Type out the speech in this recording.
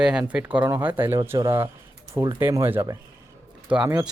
Hand feed করানো হয় তাইলে হচ্ছে ওরা ফুল টেম হয়ে যাবে। তো আমি হচ্ছে।